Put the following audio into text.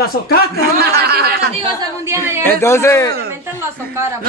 La socaste. No, así te lo digo, si algún día me llega Entonces, obviamente lo socara.